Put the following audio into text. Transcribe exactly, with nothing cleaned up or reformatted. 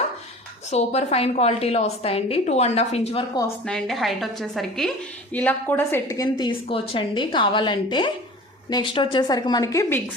Super fine క్వాలిటీలో వస్తాయండి. Two and half inch వరకు వస్తున్నాయండి హైట్ వచ్చేసరికి. ఇలా కూడా సెట్ కింద తీసుకోవచ్చండి కావాలంటే. నెక్స్ట్ వచ్చేసరికి మనకి బిగ్.